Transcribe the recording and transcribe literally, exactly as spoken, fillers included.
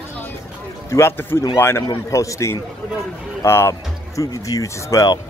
Throughout the Food and Wine, I'm gonna be posting uh, food reviews as well.